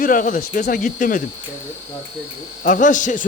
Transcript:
Arkadaş ben sana git demedim. Çevir, karşıya gir. Arkadaş şey,